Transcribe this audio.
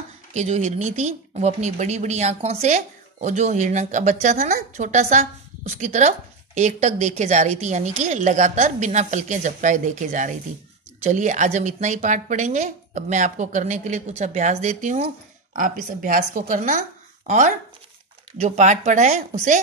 कि जो हिरनी थी वो अपनी बड़ी बड़ी आंखों से वो जो हिरण का बच्चा था ना छोटा सा, उसकी तरफ एकटक देखे जा रही थी, यानी कि लगातार बिना पलकें झपकाए देखे जा रही थी। चलिए आज हम इतना ही पाठ पढ़ेंगे। अब मैं आपको करने के लिए कुछ अभ्यास देती हूँ, आप इस अभ्यास को करना और जो पाठ पढ़ा है उसे।